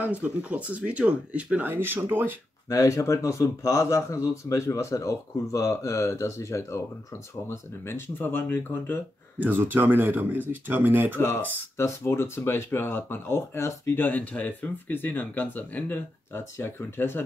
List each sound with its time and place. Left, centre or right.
0.0 s speech: right
2.7 s speech: left
7.4 s speech: left
9.4 s speech: right
11.1 s speech: left
13.9 s speech: left